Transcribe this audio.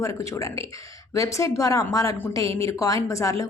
వరకు చూడండి. వెబ్సైట్ ద్వారా అమ్మాలనుకుంటే మీరు కాయిన్ బజార్లో.